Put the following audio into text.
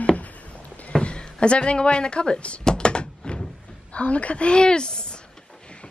Is everything away in the cupboards? Oh, look at this.